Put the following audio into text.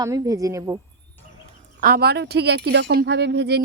আমি ভেজে নেব। আবারও ঠিক একই রকমভাবে ভেজে।